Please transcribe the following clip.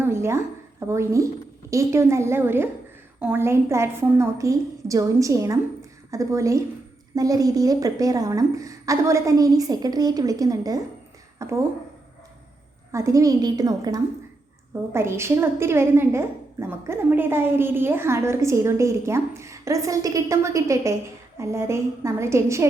ഇല്ല. അപ്പോൾ ഇനി ഏറ്റവും നല്ല ഒരു ഓൺലൈൻ പ്ലാറ്റ്ഫോം നോക്കി ജോയിൻ ചെയ്യണം. അതുപോലെ നല്ല രീതിയിൽ പ്രിപ്പയർ ആവണം. അതുപോലെ തന്നെ ഇനി സെക്രട്ടേറിയറ്റ് വിളിക്കുന്നുണ്ട്. അപ്പോൾ അതിന് വേണ്ടിയിട്ട് നോക്കണം. അപ്പോൾ പരീക്ഷകൾ ഒത്തിരി വരുന്നുണ്ട്. നമുക്ക് നമ്മുടേതായ രീതിയിൽ ഹാർഡ് വർക്ക് ചെയ്തുകൊണ്ടേയിരിക്കാം. റിസൾട്ട് കിട്ടുമ്പോൾ കിട്ടട്ടെ, അല്ലാതെ നമ്മൾ ടെൻഷൻ.